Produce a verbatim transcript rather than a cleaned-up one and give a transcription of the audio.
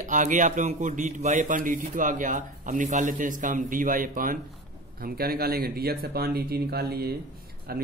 आगे आप लोगों को d y upon d t तो आ गया। अब निकाल लेते हैं इसका हम D Y upon, हम क्या निकालेंगे, d x upon d t निकाल लिए। अब।